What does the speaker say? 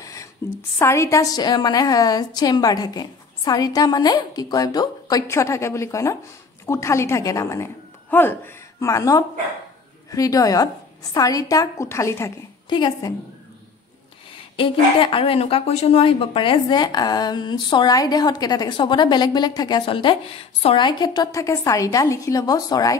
চাৰিটা মানে চেম্বাৰ থাকে। চাৰিটা মানে কি কয় এইটো, কক্ষ থাকে বুলি কয় ন, কোঠালি থাকে তাৰমানে। হ'ল, মানৱ হৃদয়ত চাৰিটা কোঠালি থাকে, ঠিক আছে। এইখিনিতে আৰু এনেকুৱা কুৱেশ্যনো আহিব পাৰে যে চৰাইৰ দেহত কেইটা থাকে? চবতে বেলেগ বেলেগ থাকে আচলতে। চৰাইৰ ক্ষেত্ৰত থাকে চাৰিটা, লিখি ল'ব চৰাই।